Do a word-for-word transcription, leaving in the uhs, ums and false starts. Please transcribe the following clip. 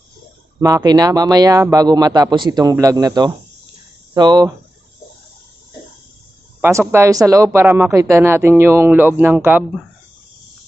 makina mamaya bago matapos itong vlog na to. So, pasok tayo sa loob para makita natin yung loob ng cab.